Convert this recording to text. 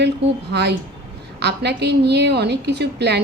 খুব হাই, আপনাকে নিয়ে অনেক কিছু প্ল্যানিং।